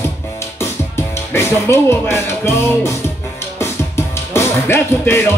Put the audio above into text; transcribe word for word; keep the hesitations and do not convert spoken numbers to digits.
Makes a move and a go. And that's what they don't.